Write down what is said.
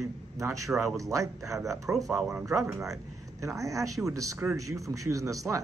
Not sure I would like to have that profile when I'm driving tonight, then I actually would discourage you from choosing this lens.